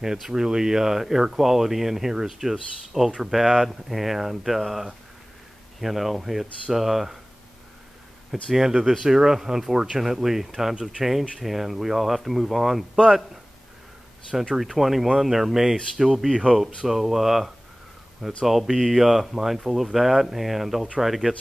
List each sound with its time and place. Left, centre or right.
0.0 s speech: centre
5.8 s speech: centre
8.3 s speech: centre
10.7 s speech: right
11.0 s speech: centre
14.5 s speech: centre